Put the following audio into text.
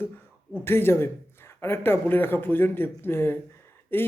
উঠেই যাবে। আর একটা বলে রাখা প্রয়োজন যে এই।